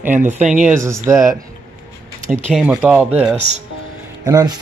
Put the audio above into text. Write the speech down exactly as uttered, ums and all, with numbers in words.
And the thing is, is that it came with all this. And unfortunately,